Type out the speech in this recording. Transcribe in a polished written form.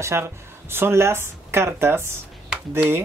Son las cartas de...